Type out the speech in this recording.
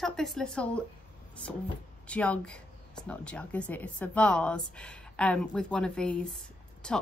Up this little sort of jug, it's not a jug, is it? It's a vase, with one of these top.